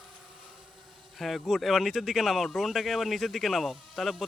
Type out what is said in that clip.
হ্যাঁ, গুড। এবার নিচের দিকে নামাও ড্রোনটাকে, এবার নিচের দিকে নামাও তাহলে।